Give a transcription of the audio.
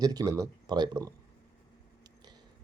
സഞ്ചരിക്കുമെന്ന് പറയപ്പെടുന്നു.